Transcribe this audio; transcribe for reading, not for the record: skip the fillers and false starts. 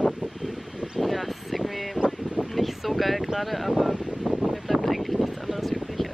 Ja, es ist irgendwie nicht so geil gerade, aber mir bleibt eigentlich nichts anderes übrig,